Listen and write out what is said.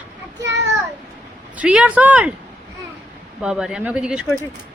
3 years old? বাবারে, আমি ওকে জিজ্ঞেস করেছি।